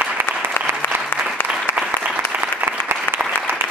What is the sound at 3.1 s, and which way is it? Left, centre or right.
Applause, left.